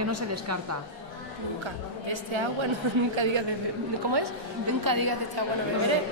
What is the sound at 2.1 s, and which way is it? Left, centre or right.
Speech, right.